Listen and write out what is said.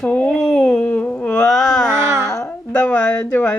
Фу, ва. Давай, одевай.